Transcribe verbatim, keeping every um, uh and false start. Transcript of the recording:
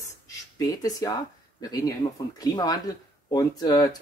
Spätes Jahr. Wir reden ja immer von Klimawandel und äh,